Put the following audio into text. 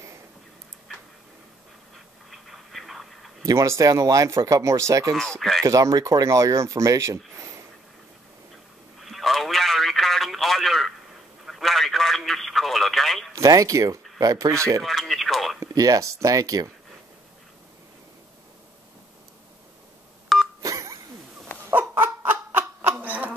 You want to stay on the line for a couple more seconds? Okay. Because I'm recording all your information. Oh, we are recording this call, okay? Thank you. I appreciate it. We are recording this call. Yes, thank you. Wow.